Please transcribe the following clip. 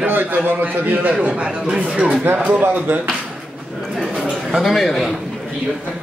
Rajta van, csak ilyen Nem próbálod be? Hát de miért nem?